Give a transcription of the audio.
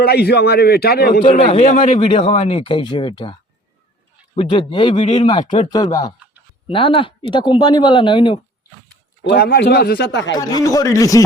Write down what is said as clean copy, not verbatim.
লড়াইছো আমারে বেটা রে। ও তোর বাপে আমারে বিড়ি খাওয়ানি খাইছে বেটা, বুঝছো? এই বিড়ির মাস্টার তোর বাপ। না, না, ইটা কোম্পানি বালা নায়, নু। ও আমার ফুয়া জুতা খাই। ঋণ করি লিছি।